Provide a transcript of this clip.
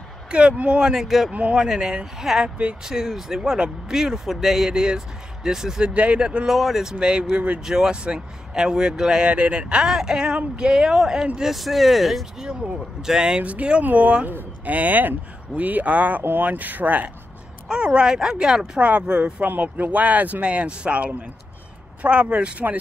Good morning, and happy Tuesday. What a beautiful day it is. This is the day that the Lord has made. We're rejoicing and we're glad in it. I am Gail, and this is James Gilmore. James Gilmore, and we are on track. All right, I've got a proverb from the wise man Solomon. Proverbs